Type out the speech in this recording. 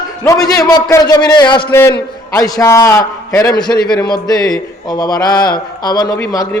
নবীজি মক্কার জমিনে আসলেন, আয়েশা হেরেম শরীফের মধ্যে, ও বাবারা, আমার নবী মাগরিব।